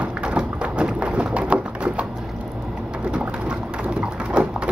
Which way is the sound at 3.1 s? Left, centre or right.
Centre.